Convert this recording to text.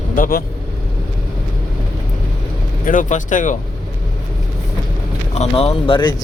ದಪ್ಪ ಇಡು ಫಸ್ಟಾಗು. ಅವನವ್ನು ಬರೀ.